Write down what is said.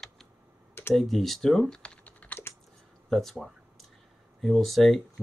Take these two. That's one. He will say